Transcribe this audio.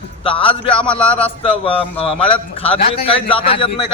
तर आज बी आम्हाला रस्ता मळ्यात खात बीत काही जाताच येत नाही.